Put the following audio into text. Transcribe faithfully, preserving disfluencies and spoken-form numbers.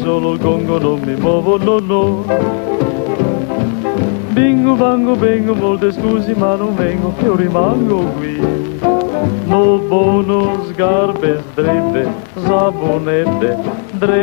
Solo il gongo non mi muovo, no, no. Bingo, bango, bengo, molte scusi ma non vengo, io rimango qui. No bono, sgarbe, sdrebbe, sabonette, dre.